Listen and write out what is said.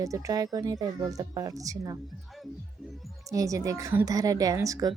যেহেতু ট্রাই করিনি তাই বলতে পারছি না। এই যে দেখুন তারা ড্যান্স।